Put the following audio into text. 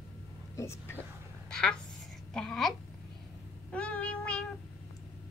Let's put pasta.